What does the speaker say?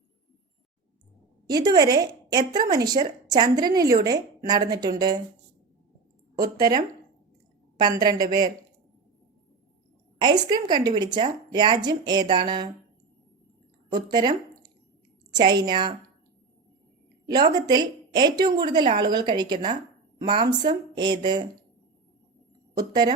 ഇതുവരെ എത്ര മനുഷ്യർ ചന്ദ്രനിലൂടെ നടന്നിട്ടുണ്ട്? ഉത്തരം 12 പേർ. ഐസ്ക്രീം കണ്ടുപിടിച്ച രാജ്യം ഏതാണ്? ഉത്തരം ചൈന. ലോകത്തിൽ ഏറ്റവും കൂടുതൽ ആളുകൾ കഴിക്കുന്ന മാംസം ഏത്? ഉത്തരം.